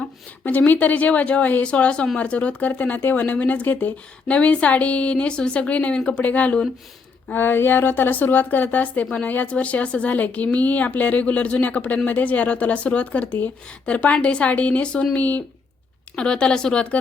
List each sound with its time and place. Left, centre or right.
0.4 s speech: left
4.3 s speech: left
7.3 s speech: left
16.1 s speech: centre